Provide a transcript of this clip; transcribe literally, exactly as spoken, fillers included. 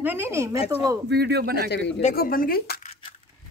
नहीं नहीं नहीं, मैं तो वो वीडियो बना के देखो बन गई।